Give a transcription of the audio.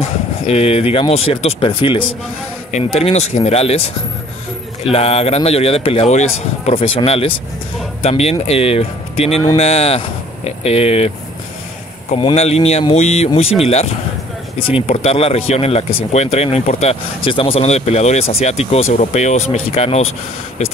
Digamos, ciertos perfiles. En términos generales, la gran mayoría de peleadores profesionales también tienen una como una línea muy, muy similar, y sin importar la región en la que se encuentren, no importa si estamos hablando de peleadores asiáticos, europeos, mexicanos,